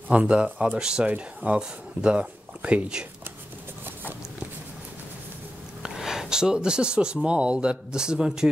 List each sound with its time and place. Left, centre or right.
0.1 s speech: centre
5.8 s speech: centre